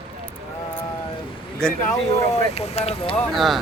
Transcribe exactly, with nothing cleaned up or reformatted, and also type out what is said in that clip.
ಗಂಜಿ ನಾವು ಕೊಡ್ತಾ ಇರೋದು. ಹಾಂ.